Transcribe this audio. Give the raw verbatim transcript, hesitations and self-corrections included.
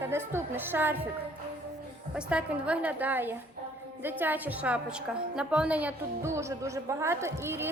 Наступний шарфік. Ось так він виглядає. Дитяча шапочка. Наповнення тут дуже-дуже багато і.